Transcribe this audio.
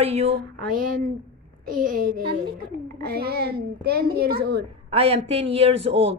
You? I am 10 years old. I am 10 years old.